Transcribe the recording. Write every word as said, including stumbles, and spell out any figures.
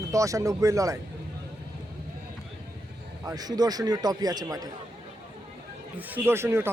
দশ আর নব্বইয়ের লড়াই। আর সুদর্শনীয় ট্রফি আছে মাঠে, সুদর্শনীয়।